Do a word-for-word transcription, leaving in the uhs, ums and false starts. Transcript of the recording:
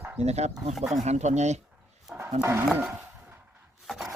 นี่นะครับเอาบ่ต้องหั่นท่อนใหญ่ หั่นของนี้